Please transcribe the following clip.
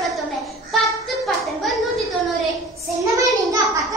1 10 19 190. சென்னமா நீங்க.